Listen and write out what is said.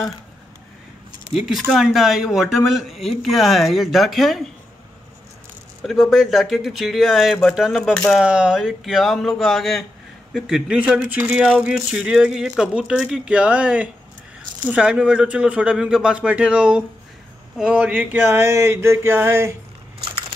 ये किसका अंडा है? ये वाटरमेलन, ये क्या है? ये डक है? अरे बाबा ये डक है कि चिड़िया है? बताना बाबा, ये क्या हम लोग आ गए? ये कितनी सारी चिड़िया होगी, ये चिड़िया की, ये कबूतर की क्या है? तुम साइड में बैठो, चलो छोटा भीम के पास बैठे रहो। और ये क्या है, इधर क्या है?